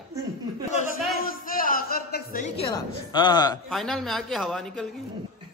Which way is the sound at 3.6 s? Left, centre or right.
Centre.